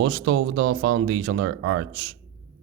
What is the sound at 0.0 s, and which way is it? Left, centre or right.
Speech, right.